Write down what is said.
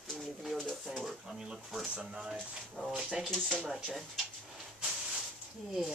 Maybe you'll find. Fork. Let me look for some knives. Oh, thank you so much, eh? Yeah.